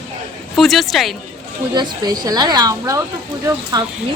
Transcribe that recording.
পুজো style, পুজো special. আরে আমরাও তো পুজো ভাব।